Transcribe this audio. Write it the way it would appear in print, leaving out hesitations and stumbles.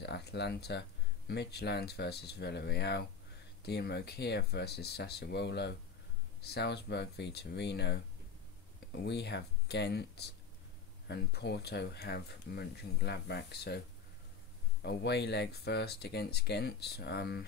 Atalanta, Midtjylland versus Villarreal, Dinamo Kiev versus Sassuolo, Salzburg v Torino. We have Ghent, and Porto have Mönchengladbach. So away leg first against Ghent.